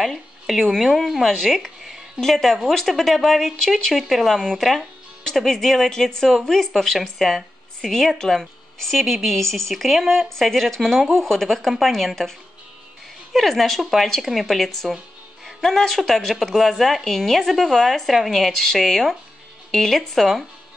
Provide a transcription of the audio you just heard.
Lumium Magic для того, чтобы добавить чуть-чуть перламутра, чтобы сделать лицо выспавшимся, светлым. Все BB и CC кремы содержат много уходовых компонентов. И разношу пальчиками по лицу. Наношу также под глаза и не забываю сравнять шею и лицо.